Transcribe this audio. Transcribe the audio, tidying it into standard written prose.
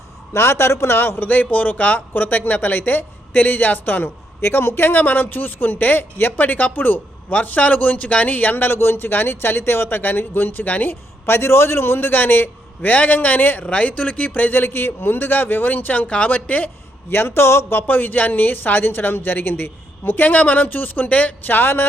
నా తరపున హృదయపూర్వక కృతజ్ఞతలైతే తెలియజేస్తాను. ఇక ముఖ్యంగా మనం చూసుకుంటే ఎప్పటికప్పుడు వర్షాల గురించి కానీ, ఎండల గురించి కానీ, చలి తీవ్రత గురించి కానీ 10 రోజులు ముందుగానే వేగంగానే రైతులకి ప్రజలకి ముందుగా వివరించాం కాబట్టే ఎంతో గొప్ప విజయాన్ని సాధించడం జరిగింది. ముఖ్యంగా మనం చూసుకుంటే ఛానల్.